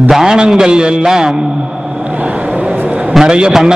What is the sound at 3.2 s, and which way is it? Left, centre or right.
Speech, right.